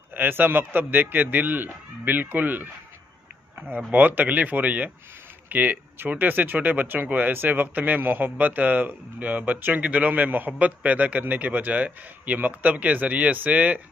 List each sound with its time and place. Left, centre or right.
0.1 s a man's voice: right
3.7 s a man's voice: right